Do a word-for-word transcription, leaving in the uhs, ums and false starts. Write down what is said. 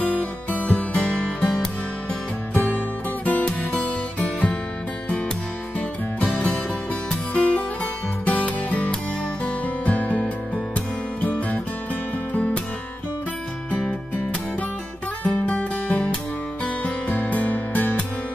(no speech)